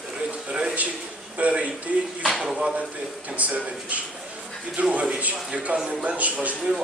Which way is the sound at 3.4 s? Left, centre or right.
Right.